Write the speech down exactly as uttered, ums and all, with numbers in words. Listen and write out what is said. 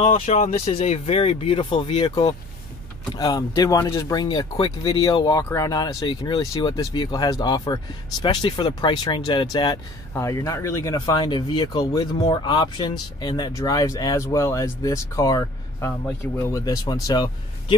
All, Sean, this is a very beautiful vehicle. Um, did want to just bring you a quick video walk around on it so you can really see what this vehicle has to offer, especially for the price range that it's at. Uh, you're not really gonna find a vehicle with more options and that drives as well as this car, um, like you will with this one. So give